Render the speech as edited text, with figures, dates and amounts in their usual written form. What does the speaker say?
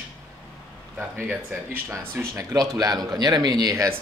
Tehát még egyszer István Szűcsnek gratulálunk a nyereményéhez.